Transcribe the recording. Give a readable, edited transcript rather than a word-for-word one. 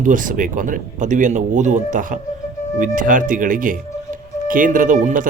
ಮುಂದುವರಿಸಬೇಕು. ಅಂದರೆ ಪದವಿಯನ್ನು ಓದುವಂತಹ ವಿದ್ಯಾರ್ಥಿಗಳಿಗೆ ಕೇಂದ್ರದ ಉನ್ನತ.